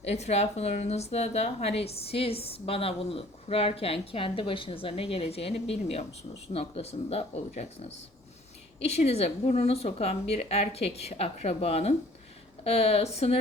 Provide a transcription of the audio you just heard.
Etrafınızda da hani siz bana bunu kurarken kendi başınıza ne geleceğini bilmiyor musunuz noktasında olacaksınız. İşinize burnunu sokan bir erkek akrabanın sınır